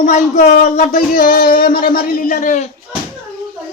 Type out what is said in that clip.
মাই গো, আল্লাহ রে, মারে মারি লিলা রে।